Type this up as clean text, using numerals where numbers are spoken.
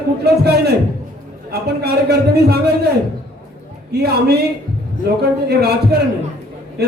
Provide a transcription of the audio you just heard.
कुठलंच काही नाही. आपण कार्यकर्त्यांनी सांगायचं आहे की आम्ही लोकांचे हे राजकारण आहे. हे.